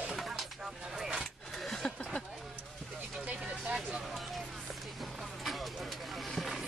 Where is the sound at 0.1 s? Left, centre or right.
Centre.